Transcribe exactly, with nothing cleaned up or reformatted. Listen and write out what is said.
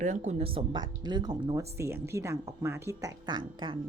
เรื่องคุณสมบัติเรื่องของโน้ตเสียงที่ดังออกมาที่แตกต่างกัน